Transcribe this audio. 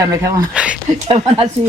কেমন কেমন আছি?